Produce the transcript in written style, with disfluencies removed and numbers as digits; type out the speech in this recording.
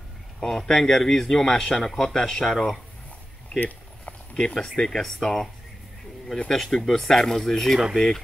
A tengervíz nyomásának hatására képezték ezt vagy a testükből származó zsiradék.